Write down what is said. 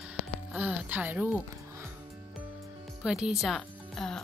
ถ่ายรูป เพื่อที่จะ